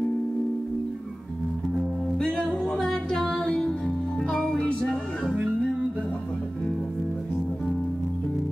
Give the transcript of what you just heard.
But oh, my darling, always I remember.